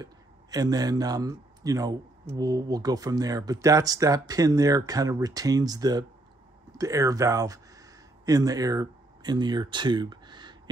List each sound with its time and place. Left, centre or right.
0.0 s speech: centre